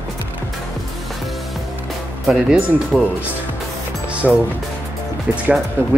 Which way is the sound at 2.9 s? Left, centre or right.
Centre.